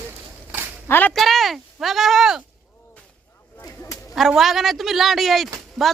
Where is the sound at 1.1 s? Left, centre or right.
Centre.